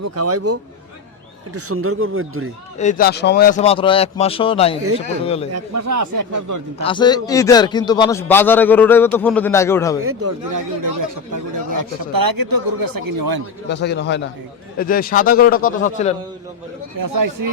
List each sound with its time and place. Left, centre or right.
0.0 s speech: right
1.5 s speech: right
2.7 s a man's voice: left
5.5 s speech: right
6.8 s a man's voice: centre
10.0 s speech: right
10.5 s speech: right
13.7 s a man's voice: left
17.0 s speech: right